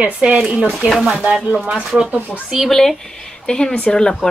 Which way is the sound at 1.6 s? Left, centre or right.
Right.